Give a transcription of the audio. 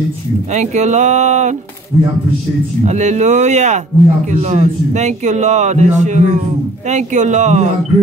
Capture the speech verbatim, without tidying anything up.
You. Thank you, Lord. We appreciate you. Hallelujah. We Thank you, Lord. appreciate you. Thank you, Lord. We are grateful. Thank you, Lord. We are grateful.